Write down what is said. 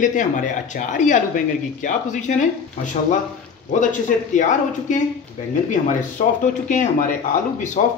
लेते हैं हमारे अचारी आलू बैंगन की क्या पोजीशन है। माशाअल्लाह बहुत अच्छे से तैयार हो चुके हैं, बैंगन भी हमारे सॉफ्ट हो चुके हैं, हमारे आलू भी सॉफ्ट।